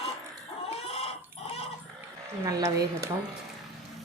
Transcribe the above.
நல்லா வேகட்டும்.